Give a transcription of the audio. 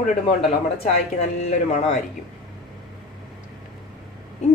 കൂടെ ഇടുമ്പോൾ ഉണ്ടല്ലോ നമ്മുടെ ചായക്ക് നല്ലൊരു മണമായിരിക്കും.